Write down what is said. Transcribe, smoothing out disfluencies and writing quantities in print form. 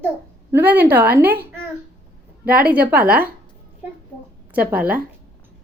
నువ్వే తింటావా అన్నీ? డాడీకి చెప్పాలా? చెప్పాలా?